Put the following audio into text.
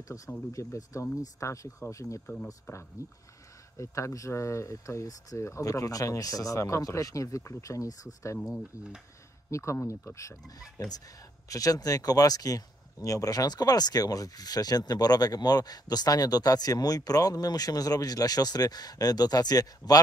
To są ludzie bezdomni, starzy, chorzy, niepełnosprawni. Także to jest ogromna potrzeba. Kompletnie wykluczeni z systemu i nikomu niepotrzebni. Więc przeciętny Kowalski, nie obrażając Kowalskiego, może przeciętny Borowiak dostanie dotację Mój Prąd, my musimy zrobić dla siostry dotację.